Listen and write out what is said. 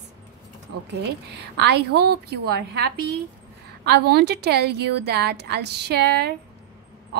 Okay, I hope you are happy. I want to tell you that I'll share.